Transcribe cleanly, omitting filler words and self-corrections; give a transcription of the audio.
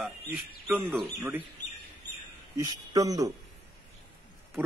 ಇಷ್ಟೊಂದು ನೋಡಿ, ಇಷ್ಟೊಂದು.